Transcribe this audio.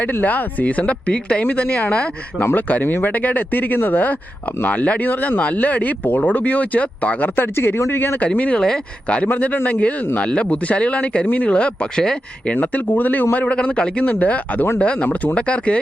ആയിട്ടില്ല, സീസണിന്റെ പീക്ക് ടൈമിൽ തന്നെയാണ് നമ്മൾ കരിമീൻ വേട്ടയ്ക്കായിട്ട് എത്തിയിരിക്കുന്നത്. നല്ല അടി എന്ന് പറഞ്ഞാൽ നല്ല അടി. പോളോട് ഉപയോഗിച്ച് തകർത്തടിച്ച് കയറിക്കൊണ്ടിരിക്കുകയാണ് കരിമീനുകളെ. കാര്യം പറഞ്ഞിട്ടുണ്ടെങ്കിൽ നല്ല ബുദ്ധിശാലികളാണ് ഈ കരിമീനുകൾ. പക്ഷേ എണ്ണത്തിൽ കൂടുതൽ ഇവന്മാർ ഇവിടെ കിടന്ന് കളിക്കുന്നുണ്ട്. അതുകൊണ്ട് നമ്മുടെ ചൂണ്ടക്കാർക്ക്